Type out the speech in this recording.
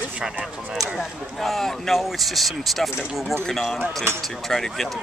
Trying to implement? No, it's just some stuff that we're working on to try to get the